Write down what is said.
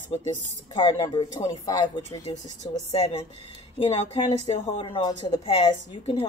With this card number 25, which reduces to a 7, you know, kind of still holding on to the past. You can help.